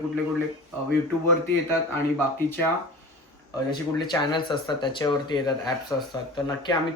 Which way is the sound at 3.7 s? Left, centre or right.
Centre.